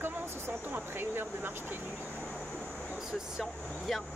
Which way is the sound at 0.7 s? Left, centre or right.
Right.